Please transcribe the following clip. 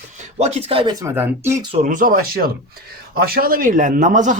Vakit kaybetmeden ilk sorumuza başlayalım. Aşağıda verilen namaza